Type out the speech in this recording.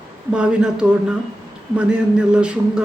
ಮಾವಿನ ತೋರಣ, ಮನೆಯನ್ನೆಲ್ಲ.